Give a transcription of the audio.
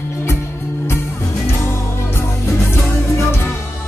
No, non sogno.